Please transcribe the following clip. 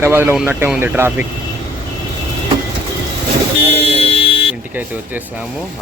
హైదరాబాద్లో ఉన్నట్టే ఉంది ట్రాఫిక్. ఇంటికైతే వచ్చేసాము.